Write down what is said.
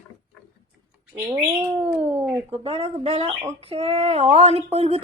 โอ้เกือบได้แล้วเกือบได้แล้ว โอเค อ๋อ นี่ปืนคือ